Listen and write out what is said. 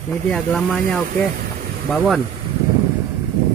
Ini dia gelamanya, oke. Bawon.